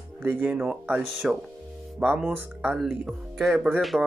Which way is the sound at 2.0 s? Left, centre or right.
Centre.